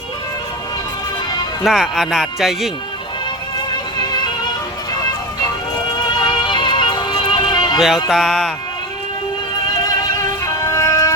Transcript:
น่าอนาจใจยิ่ง แววตา